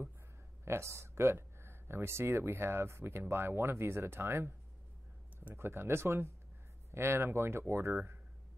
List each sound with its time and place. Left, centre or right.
0.7 s speech: right